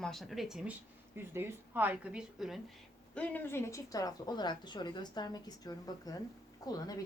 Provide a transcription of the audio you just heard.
Kumaştan üretilmiş %100 harika bir ürün. Ürünümüzü yine çift taraflı olarak da şöyle göstermek istiyorum. Bakın, kullanabilirsiniz.